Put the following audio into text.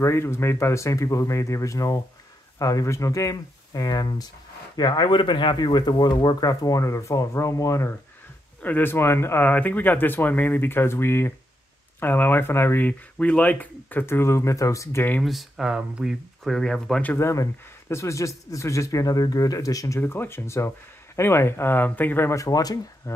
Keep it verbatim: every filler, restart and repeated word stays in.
Great. It was made by the same people who made the original, uh, the original game. And yeah, I would have been happy with the World of Warcraft one or the Fall of Rome one or, or this one. Uh, I think we got this one mainly because we, uh, my wife and I, we, we like Cthulhu Mythos games. Um, we clearly have a bunch of them, and this was just this would just be another good addition to the collection. So anyway, um, thank you very much for watching. Uh,